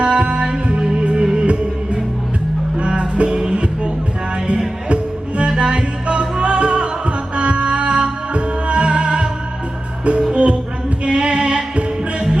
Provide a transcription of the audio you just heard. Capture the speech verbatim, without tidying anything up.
หากมีทุกข์ใจ เมื่อใดก็ตาม ถูกรังแก หรือ